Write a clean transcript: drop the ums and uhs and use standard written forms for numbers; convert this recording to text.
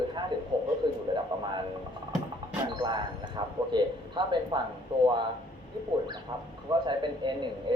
5ถึง6ก็คืออยู่ระดับประมาณ กลางๆนะครับโอเค ถ้าเป็นฝั่งตัวญี่ปุ่นนะครับเขาก็ใช้เป็น A1